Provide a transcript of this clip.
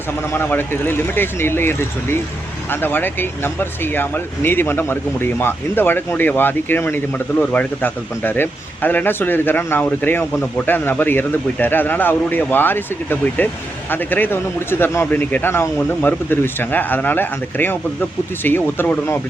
சம்பந்தமான வழக்குகளில் லிமிடேஷன் இல்லை என்று சொல்லி அந்த வழக்கை நம்பர் செய்யாமல் நீதிமன்றம் மறுக்க முடியுமா? இந்த வழக்கினுடைய வாதி கீழமை நீதிமன்றத்தில் ஒரு வழக்கு தாக்கல் பண்ணுறாரு. அதில் என்ன சொல்லியிருக்காருன்னா, நான் ஒரு கிரைய ஒப்பந்தம் போட்டேன், அந்த நபர் இறந்து போயிட்டார். அதனால் அவருடைய வாரிசு கிட்ட போயிட்டு அந்த கிரயத்தை வந்து முடிச்சு தரணும் அப்படின்னு கேட்டால் நான் அவங்க வந்து மறுப்பு தெரிவிச்சிட்டாங்க. அதனால் அந்த கிரைய ஒப்பந்தத்தை பூர்த்தி செய்ய உத்தரவிடணும் அப்படின்னு.